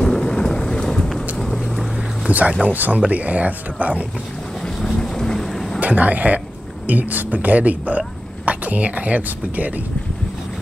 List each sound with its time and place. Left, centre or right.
0.0 s boat: centre
2.2 s speech: right
4.8 s boat: centre
5.8 s speech: right